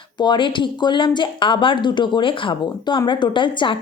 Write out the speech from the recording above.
পরে ঠিক করলাম যে আবার দুটো করে খাবো। তো আমরা টোটাল 4।